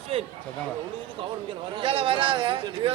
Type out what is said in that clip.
இங்கால வராத.